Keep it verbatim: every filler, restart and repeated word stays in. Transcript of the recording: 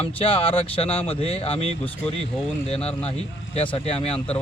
आमच्या आरक्षणामध्ये आम्ही घुसखोरी होऊन देणार नाही, त्यासाठी आम्ही अंतर.